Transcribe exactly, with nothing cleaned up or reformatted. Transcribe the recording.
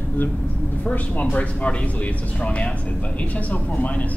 The, the first one breaks apart easily, it's a strong acid, but H S O four minus.